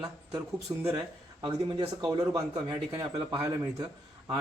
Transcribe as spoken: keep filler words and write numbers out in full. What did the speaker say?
तर खूप सुंदर आहे. अगदी म्हणजे असं कौलारू बांधकाम ह्या ठिकाणी आपल्याला पाहायला मिळतं.